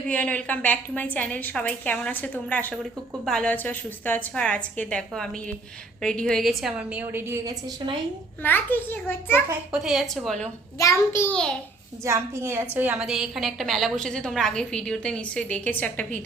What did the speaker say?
Everyone, welcome back to my channel. সবাই কেমন আছো তোমরা? আশা করি খুব খুব ভালো আছো আর সুস্থ আছো। আর আজকে দেখো আমি রেডি হয়ে গেছি, আমার মেয়েও রেডি হয়ে গেছে। শোনাই। মা, কি করছো? কোথায় কোথায় যাচ্ছে বলো? জাম্পিং এ। জাম্পিংয়ে যাচ্ছে। ওই আমাদের এখানে একটা মেলা বসেছে, তোমরা আগের ভিডিওতে নিশ্চয়ই দেখেছো একটা ভিডিও।